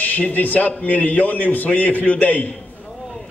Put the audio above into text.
60 мільйонів своїх людей.